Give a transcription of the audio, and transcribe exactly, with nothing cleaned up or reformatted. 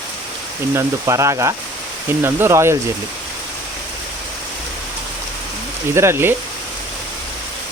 ಇನ್ನೊಂದು ಪರಾಗ, ಇನ್ನೊಂದು ರಾಯಲ್ ಜೆಲ್ಲಿ. ಇದರಲ್ಲಿ.